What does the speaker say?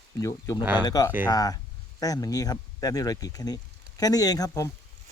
อยู่จุ่มลงไปแล้วก็ โอเค ทาแต้มอย่างนี้ครับ แต้มที่รอยกรีดแค่นี้ แค่นี้เองครับผม